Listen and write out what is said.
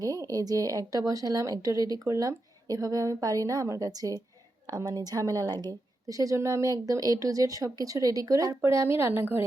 এই যে একটা বসালাম, একটা রেডি করলাম, এভাবে আমি পারি না, আমার কাছে মানে ঝামেলা লাগে। তো সেজন্য আমি একদম A to Z সব কিছু রেডি করে তারপরে আমি রান্নাঘরে।